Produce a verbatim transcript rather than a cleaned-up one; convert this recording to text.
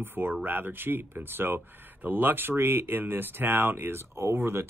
For rather cheap. And so the luxury in this town is over the